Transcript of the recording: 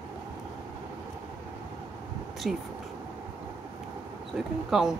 3, 4. So you can count.